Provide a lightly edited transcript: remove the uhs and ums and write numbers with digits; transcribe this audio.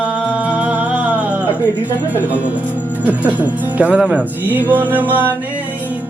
একটু এদিকে থাকলে তাহলে ভালো হবে। ক্যামেরাম্যান। জীবন মানেই।